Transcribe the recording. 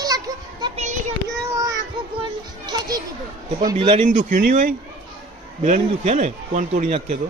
લખ્યું તો પેલી જંજુએ આખો ફોન ખેંચી દીધો. તે પણ બિલાડીને દુખ્યું નહીં હોય? બિલાડીને દુખ્યા ને કોણ તોડી નાખ્યો તો?